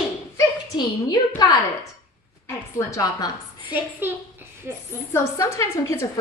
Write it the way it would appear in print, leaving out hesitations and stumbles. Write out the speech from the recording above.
15, you got it. Excellent job, Knox. 16. 15. So sometimes when kids are